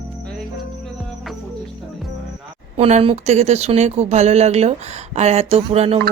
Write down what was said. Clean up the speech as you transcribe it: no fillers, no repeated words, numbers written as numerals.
এখানে তুলে ধরার কোনো প্রচেষ্টা নেই, মানে না। ওনার মুখ থেকে তো শুনে খুব ভালো লাগলো। আর এত পুরানো।